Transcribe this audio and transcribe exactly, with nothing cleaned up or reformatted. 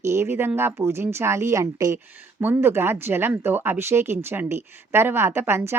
ఏ విధంగా పూజించాలి అంటే ముందుగా జలంతో అభిషేకించండి. తర్వాత పంచ.